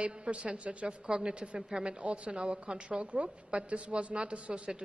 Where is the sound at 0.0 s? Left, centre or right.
Right.